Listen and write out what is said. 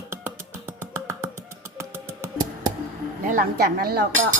และหลังจากนั้นเราก็